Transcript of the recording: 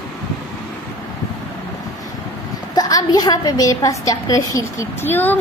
तो अब यहाँ पे मेरे पास डॉक्टर शील की ट्यूब।